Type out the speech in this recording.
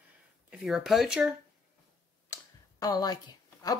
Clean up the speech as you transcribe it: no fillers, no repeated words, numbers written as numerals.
If you're a poacher, I don't like you. I'll